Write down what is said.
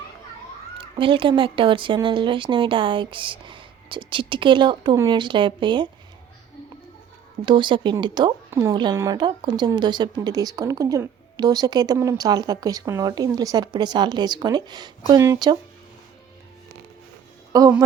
Welcome back to our channel Vaishnavi talks. చిటికేలో 2 మినిట్స్లో అయిపోయే దోశ పిండితో పునుగులు అనమాట. కొంచెం దోశ పిండి తీసుకొని, కొంచెం దోశకైతే మనం సాల్ట్ తక్కువ వేసుకున్నాం కాబట్టి ఇందులో సరిపడే సాల్ట్ వేసుకొని కొంచెం.